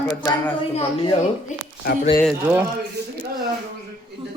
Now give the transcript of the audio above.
આપણે ચા નાસ્તો કરી લઈએ હવે. આપણે જો.